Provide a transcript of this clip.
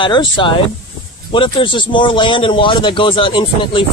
Earth side, what if there's just more land and water that goes on infinitely?